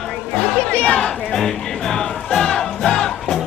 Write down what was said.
You can dance.